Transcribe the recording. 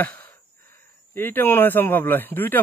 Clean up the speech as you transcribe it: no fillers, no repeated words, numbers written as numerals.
এইটা মনে হয় সম্ভব নয়, দুইটা।